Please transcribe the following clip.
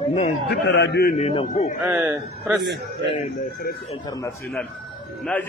Nan duka radio ne nan ko? Eh, presse. Eh, la presse international. Na.